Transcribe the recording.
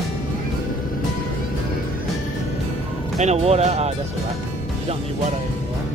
And a water, that's alright. You don't need water anymore.